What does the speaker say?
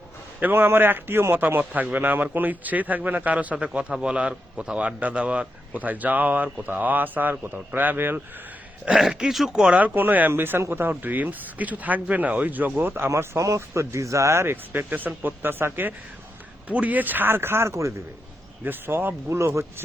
এবং আমার একটিও মতামত থাকবে না, আমার কোনো ইচ্ছেই থাকবে না কারোর সাথে কথা বলার, কোথাও আড্ডা দেওয়ার, কোথায় যাওয়ার, কোথাও আসার, কোথাও ট্রাভেল কিছু করার, কোনো অ্যাম্বিশন, কোথাও ড্রিমস কিছু থাকবে না। ওই জগৎ আমার সমস্ত ডিজায়ার, এক্সপেকটেশন, প্রত্যাশাকে পুড়িয়ে ছারখার করে দেবে, যে সবগুলো হচ্ছে।